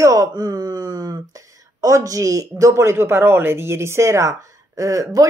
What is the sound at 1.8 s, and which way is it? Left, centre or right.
Speech, right.